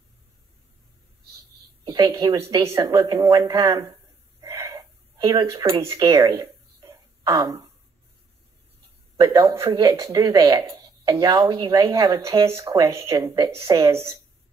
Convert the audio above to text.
You think he was decent looking one time? He looks pretty scary. But don't forget to do that. And y'all, you may have a test question that says,